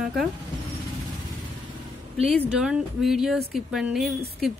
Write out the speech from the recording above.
Please don't video skip అండి. Skip.